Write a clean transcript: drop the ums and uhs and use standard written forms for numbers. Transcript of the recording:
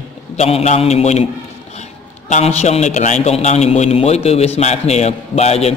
កុងដង់នីមួយតង់ស្យុងនៅកន្លែងកុងដង់នីមួយៗគឺវាស្មើគ្នាបើយើង។